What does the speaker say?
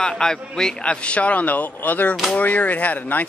I've shot on the other Warrior. It had a 9th.